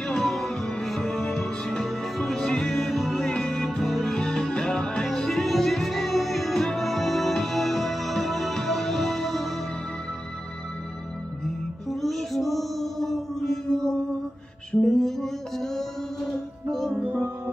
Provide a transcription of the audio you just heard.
永不言弃，不弃不离不弃，到爱情尽头。你不属于我，属于我的懦弱。